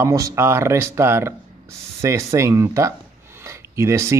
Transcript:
Vamos a restar 60 y decimos.